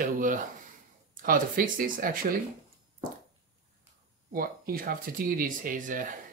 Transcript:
So how to fix this actually? What you have to do this is